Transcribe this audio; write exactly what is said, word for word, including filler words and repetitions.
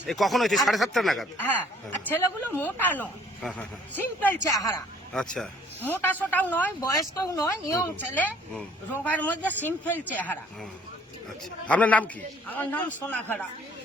এ কখন হয়েছে? সাড়ে সাতটা নাগাদ? হ্যাঁ, আর ছেলেগুলো মোটা নয়, হ্যাঁ হ্যাঁ হ্যাঁ সিম্পল চেহারা। আচ্ছা। মোটা সোটাও নয়, বয়স্কও নয়, ইয়ং ছেলে, হুম। রোগার মধ্যে সিম্পল চেহারা। হুম, আচ্ছা, আপনার নাম কি? আমার নাম সোনাখাড়া।